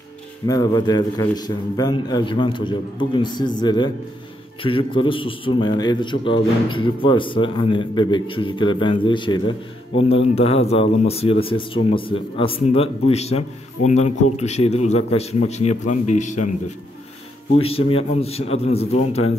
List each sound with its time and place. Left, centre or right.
0.5 s a man's voice: centre
17.6 s a man's voice: left